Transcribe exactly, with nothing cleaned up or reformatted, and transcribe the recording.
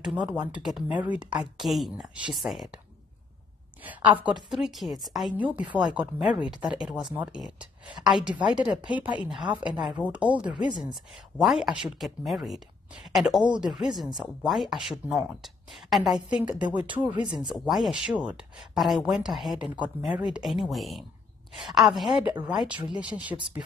Do not want to get married again, she said. I've got three kids. I knew before I got married that it was not it. I divided a paper in half and I wrote all the reasons why I should get married and all the reasons why I should not. And I think there were two reasons why I should, but I went ahead and got married anyway. I've had right relationships before.